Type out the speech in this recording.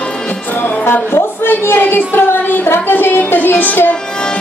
A poslední registrovaní trakeři, kteří ještě